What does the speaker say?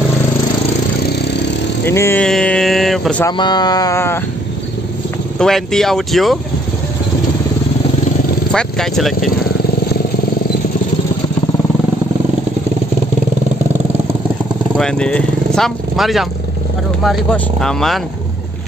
Ini bersama 20 Audio Fat kayak jeleking. 20. Sam, mari Sam. Aduh, mari bos. Aman.